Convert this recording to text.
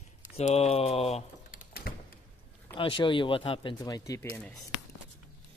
So I'll show you what happened to my TPMS.